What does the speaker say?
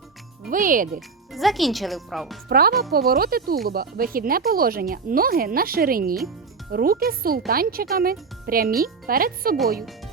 Видих. Закінчили вправу. Вправа повороти тулуба. Вихідне положення. Ноги на ширині, руки з султанчиками прямі перед собою.